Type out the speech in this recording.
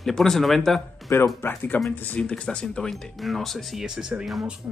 Le pones el 90, pero prácticamente se siente que está a 120. No sé si es ese, digamos,